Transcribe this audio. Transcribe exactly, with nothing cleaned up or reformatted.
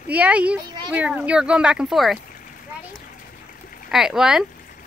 Yeah, you, Are you ready? We're, you're going back and forth. Ready? All right, one,